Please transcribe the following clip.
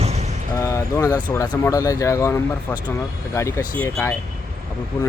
2016चं model आहे, Jalgaon number, first owner. तर गाडी कशी आहे, काय, आपण पूर्ण.